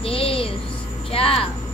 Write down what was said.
Deus. Tchau.